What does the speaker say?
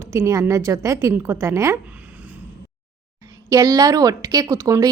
ಕೊಡ್ತೀನಿ ಅನ್ನದ ಜೊತೆ ತಿನ್ಕೋತಾನೆ. ಎಲ್ಲರೂ ಒಟ್ಟಿಗೆ ಕುತ್ಕೊಂಡು.